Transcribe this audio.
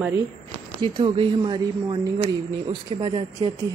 ये तो हो गई हमारी मॉर्निंग और इवनिंग। उसके बाद आती है।